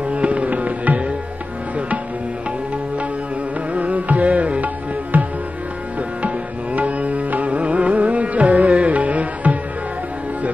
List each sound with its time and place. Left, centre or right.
0.1 s music: right
3.7 s music: right
5.1 s music: right